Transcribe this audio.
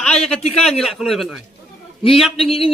Ai ka tika ngi la kloi ban ai. Ngi ïap ne ngi.